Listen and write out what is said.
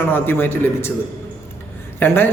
ആദ്യമായിട്ട് ലഭിച്ചത്.